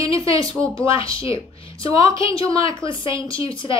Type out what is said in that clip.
Universe will bless you. So Archangel Michael is saying to you today,